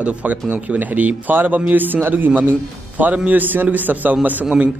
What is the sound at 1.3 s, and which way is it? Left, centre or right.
A man's voice, right.